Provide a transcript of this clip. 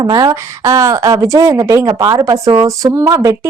நம்ம விஜய் வந்துட்டு இங்க பாரு பசு, சும்மா வெட்டி.